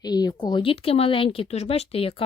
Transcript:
І у кого дітки маленькі, тож бачите, яка.